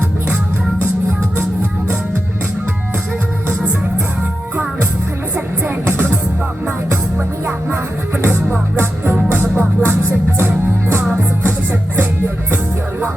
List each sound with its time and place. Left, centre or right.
3.6 s music: centre
5.6 s music: right
8.2 s music: right